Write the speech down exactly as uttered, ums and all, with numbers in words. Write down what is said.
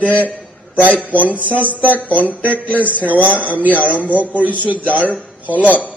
প্ৰায় পঞ্চাছটা কণ্টেক্টলেছ সেৱা আমি আৰম্ভ কৰিছো, যাৰ ফলত।